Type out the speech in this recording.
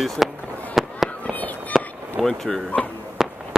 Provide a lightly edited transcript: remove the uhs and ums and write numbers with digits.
Winter.